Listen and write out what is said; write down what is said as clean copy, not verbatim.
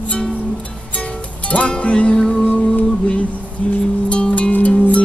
Walk that road with you.